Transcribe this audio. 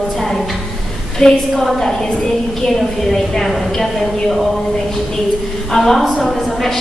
Time. Praise God that He is taking care of you right now and giving you all the things you need. Our last song is a mixture.